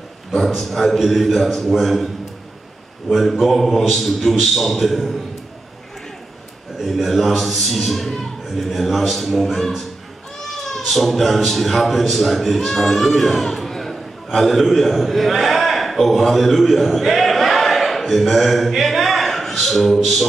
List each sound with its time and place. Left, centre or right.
0.6 s a man's voice: centre
3.1 s a man's voice: centre
6.8 s a man's voice: centre
10.4 s a sound: centre
10.8 s a man's voice: centre